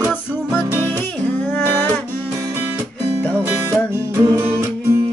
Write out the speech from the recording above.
කොසුමගේ ඈ දවසන්නේ.